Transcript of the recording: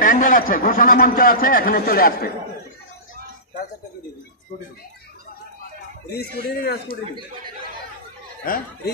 প্যান্ডেল আছে, ঘোষণা মঞ্চ আছে, এখানে চলে আসবে। হ্যাঁ।